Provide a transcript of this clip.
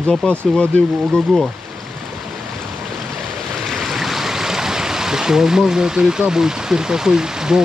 Запасы воды ого-го. Так что, возможно, эта река будет теперь такой долго.